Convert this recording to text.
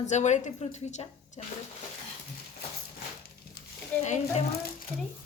जवळ येते पृथ्वीच्या चंद्र. आणि तेव्हा.